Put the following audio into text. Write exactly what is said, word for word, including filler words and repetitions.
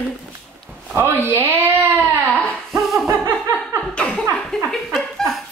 Oh yeah!